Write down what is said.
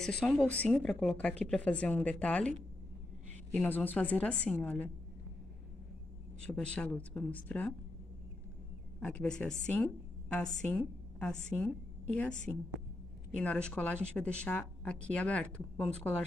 Esse é só um bolsinho pra colocar aqui pra fazer um detalhe. E nós vamos fazer assim, olha. Deixa eu baixar a luz pra mostrar. Aqui vai ser assim, assim, assim e assim. E na hora de colar, a gente vai deixar aqui aberto. Vamos colar.